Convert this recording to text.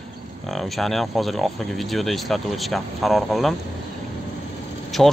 O'shani ham hozirgi oxirgi videoda eslatib o'tishga qaror qildim.